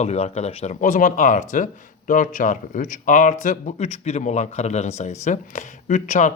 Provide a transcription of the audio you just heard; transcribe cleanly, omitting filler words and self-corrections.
Kalıyor arkadaşlarım. O zaman artı 4 çarpı 3 artı bu 3 birim olan karelerin sayısı. 3 çarpı